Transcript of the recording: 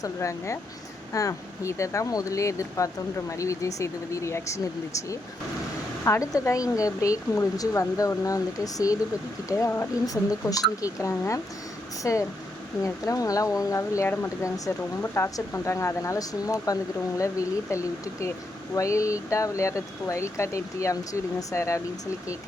சொல்கிறாங்க. இதை தான் முதல்ல எதிர்பார்த்தோன்ற மாதிரி விஜய் சேதுபதி ரியாக்ஷன் இருந்துச்சு. அடுத்ததாக இங்கே பிரேக் முடிஞ்சு வந்த உடனே வந்துட்டு சேதுபதி கிட்ட ஆடியன்ஸ் வந்து கொஷின் கேட்குறாங்க. சார், இங்கே இருக்கிறவங்கெல்லாம் ஒழுங்காக விளையாட மாட்டேங்கிறாங்க சார், ரொம்ப டார்ச்சர் பண்ணுறாங்க. அதனால் சும்மா உட்காந்துக்கிறவங்கள வெளியே தள்ளி விட்டுட்டு வைல்டாக விளையாடுறதுக்கு wild card entry அமுச்சு விடுங்க சார் அப்படின்னு சொல்லி கேட்குறாங்க.